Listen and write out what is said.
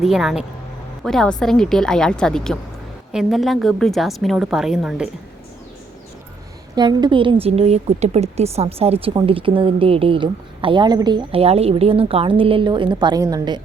ചതിയനാണ്, ഒരവസരം കിട്ടിയാൽ അയാൾ ചതിക്കും എന്നെല്ലാം ഗബ്രി ജാസ്മിനോട് പറയുന്നുണ്ട്. രണ്ടുപേരും ജിന്റോയെ കുറ്റപ്പെടുത്തി സംസാരിച്ചു കൊണ്ടിരിക്കുന്നതിന്റെ ഇടയിലും അയാളെവിടെ, അയാളെ ഇവിടെയൊന്നും കാണുന്നില്ലല്ലോ എന്ന് പറയുന്നുണ്ട്.